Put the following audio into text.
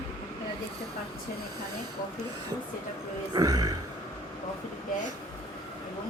আপনারা দেখতে পাচ্ছেন এখানে কফির full set up রয়েছে, কফির ব্যাগ এবং।